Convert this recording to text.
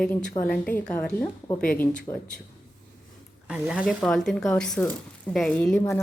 ఉపయోగించుకోవాలంటే ఈ కవర్లు ఉపయోగించుకోవచ్చు. అలాగే polythene covers daily మనం.